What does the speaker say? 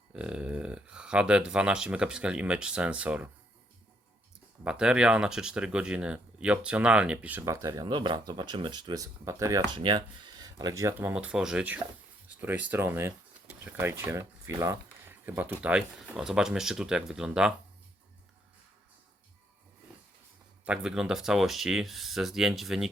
HD 12 megapixel image sensor. Bateria na 3-4 godziny i opcjonalnie pisze bateria. No dobra, zobaczymy, czy tu jest bateria, czy nie. Ale gdzie ja to mam otworzyć? Z której strony? Czekajcie, chwila. Chyba tutaj. O, zobaczmy jeszcze tutaj, jak wygląda. Tak wygląda w całości. Ze zdjęć wynika,